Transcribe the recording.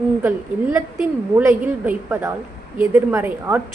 உங்கள் இல்லத்தின் மூலையில் வைப்பதால் எதிர்மறை.